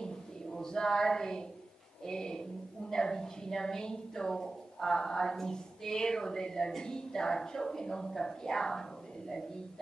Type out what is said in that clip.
Osare un avvicinamento al mistero della vita, a ciò che non capiamo della vita.